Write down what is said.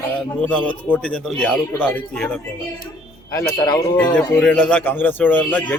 140 ಕೋಟಿ ಜನರಲ್ಲಿ ಯಾರು ಕೂಡ ಆ ರೀತಿ ಹೇಳಕ್ ಹೋಗಲ್ಲ. ಅಲ್ಲ ಸರ್, ಅವರು ಬಿಜೆಪಿ ಅವರು ಹೇಳಲ್ಲ, ಕಾಂಗ್ರೆಸ್ ಅವರು ಹೇಳಲ್ಲ, ಜೆಡಿಎಸ್.